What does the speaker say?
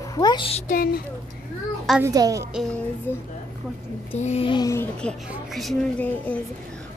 Question of the day is, okay, question of the day is,